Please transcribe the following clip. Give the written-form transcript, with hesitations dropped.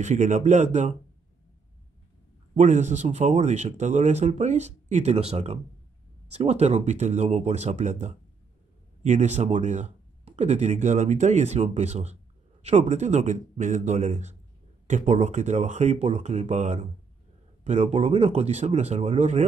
Falsifiquen la plata. Vos les haces un favor de inyectar dólares al país y te lo sacan. Si vos te rompiste el lomo por esa plata y en esa moneda, ¿por qué te tienen que dar la mitad y encima en pesos? Yo no pretendo que me den dólares, que es por los que trabajé y por los que me pagaron. Pero por lo menos cotizámelos al valor real.